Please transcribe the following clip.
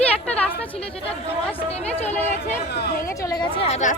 একটা রাস্তা ছিল যেটা ধস নেমে চলে গেছে, ভেঙে চলে গেছে। আর।